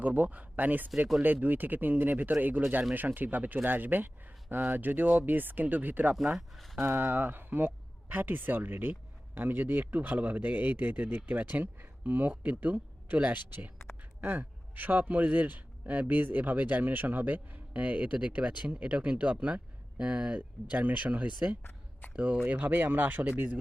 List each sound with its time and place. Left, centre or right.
0.0 s speech: right
6.1 s speech: centre
6.7 s speech: right
20.7 s speech: right